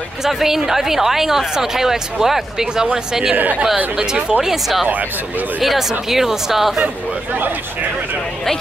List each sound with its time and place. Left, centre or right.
0.2 s a woman's voice: centre
3.3 s speech: right
3.7 s a woman's voice: centre